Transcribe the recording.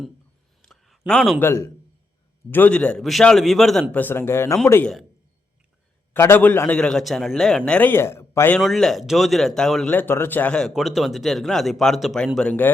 நான் உங்கள் ஜோதிடர் விஷால் விவர்தன் பேசுகிறேங்க. நம்முடைய கடவுள் அனுகிரக சேனலில் நிறைய பயனுள்ள ஜோதிட தகவல்களை தொடர்ச்சியாக கொடுத்து வந்துட்டே இருக்கிறேன். அதை பார்த்து பயன்பெறுங்க.